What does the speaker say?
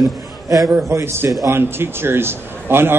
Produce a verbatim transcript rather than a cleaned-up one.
Ever hoisted on teachers, on our.